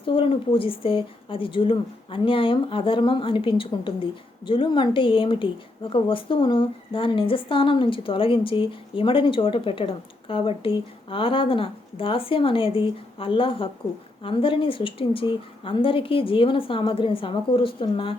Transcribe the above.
వస్తువులను పూజిస్తే అది జులుం, అన్యాయం, అధర్మం అనిపించుకుంటుంది. జులుం అంటే ఏమిటి? ఒక వస్తువును దాని నిజస్థానం నుంచి తొలగించి ఇమడని చోట పెట్టడం. కాబట్టి ఆరాధన, దాస్యం అనేది అల్లాహ్ హక్కు. అందరినీ సృష్టించి అందరికీ జీవన సామగ్రిని సమకూరుస్తున్న.